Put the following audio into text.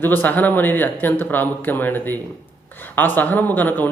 ఇదిగో సహనం అనేది అత్యంత ప్రాముఖ్యమైనది. ఆ సహనము గనక.